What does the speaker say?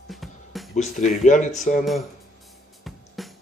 Быстрее вялится она.